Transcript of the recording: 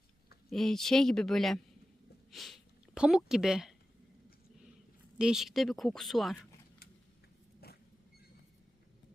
Şey gibi böyle pamuk gibi. Değişik de bir kokusu var.